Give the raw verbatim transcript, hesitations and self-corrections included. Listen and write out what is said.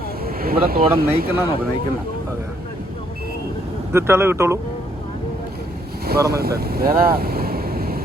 ഇവിടെ തോടം നെയ്ക്കുന്ന പറയും, നെയ്ക്കുന്ന. അതെ, ഇതിട്ടാലേ കിട്ടുള്ളൂ, വേറെ ഒന്നും കിട്ടാൻ. വേറെ.